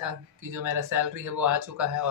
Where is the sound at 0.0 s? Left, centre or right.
Right.